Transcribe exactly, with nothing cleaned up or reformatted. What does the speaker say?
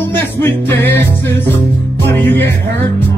Mess with Texas, buddy, you get hurt.